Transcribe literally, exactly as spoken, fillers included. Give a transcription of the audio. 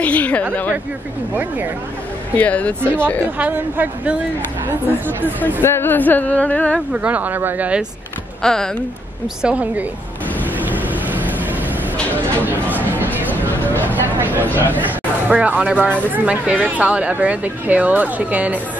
Yeah, I don't care if you were freaking born here. Yeah, that's so true. Did you walk through Highland Park Village? This is what this place is. We're going to Honor Bar, guys. Um, I'm so hungry. We're at Honor Bar. This is my favorite salad ever, the kale chicken.